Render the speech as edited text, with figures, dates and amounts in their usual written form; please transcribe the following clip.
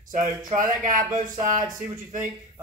So try that guy both sides, see what you think.